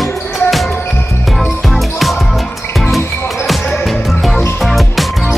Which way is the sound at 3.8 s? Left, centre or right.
Centre.